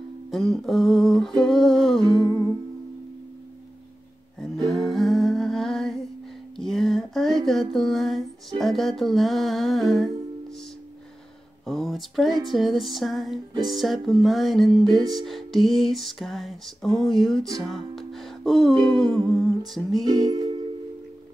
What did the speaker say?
And oh, and I, yeah, I got the lines, I got the lines. Oh, it's brighter this time, this type of mine in this disguise. Oh, you talk, ooh, to me.